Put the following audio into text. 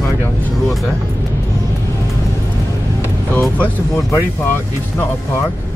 Park यहाँ से शुरू होता है। तो first of all, Bury Park is not a park.